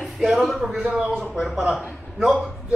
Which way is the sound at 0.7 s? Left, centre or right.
Right.